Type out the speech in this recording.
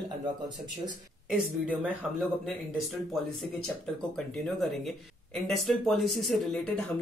Anurag Conceptuals. इस video में हम लोग अपने इंडस्ट्रियल पॉलिसी के चैप्टर को कंटिन्यू करेंगे। इंडस्ट्रियल पॉलिसी से रिलेटेड हम